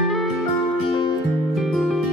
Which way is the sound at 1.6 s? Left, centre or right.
Centre.